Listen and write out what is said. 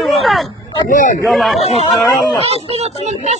يلا خوتنا يلا. 2018.